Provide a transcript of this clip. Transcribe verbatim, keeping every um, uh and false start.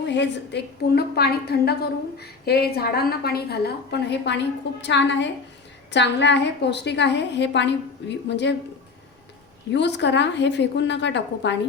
हे एक पूर्ण पाणी थंड करून हे झाडांना पाणी घाला. पण हे पाणी खूप छान आहे, चांगलं आहे, पौष्टिक आहे. हे पाणी म्हणजे यूज करा, हे फेकून नका टाकू पाणी.